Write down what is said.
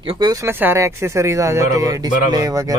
क्योंकि उसमें सारे एक्सेसरीज आ जाते हैं, डिस्प्ले वगैरह।